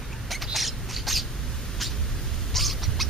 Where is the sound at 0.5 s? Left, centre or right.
Centre.